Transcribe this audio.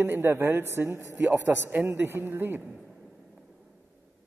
In der Welt sind, die auf das Ende hin leben.